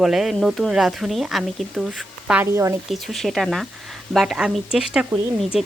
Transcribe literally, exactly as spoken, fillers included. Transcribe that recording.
বলে নতুন রাঁধুনি, আমি কিন্তু পারি অনেক কিছু সেটা না, বাট আমি চেষ্টা করি নিজে।